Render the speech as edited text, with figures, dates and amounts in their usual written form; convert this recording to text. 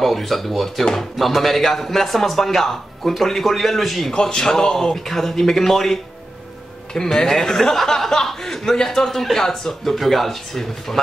Poco li usa due volte, oh. Mamma mia, raga, come la stiamo a svangare? Controlli col livello 5. Coccia d'ovo. Peccato, dimmi che mori. Che merda. Non gli ha tolto un cazzo. Doppio calcio. Sì, per forza.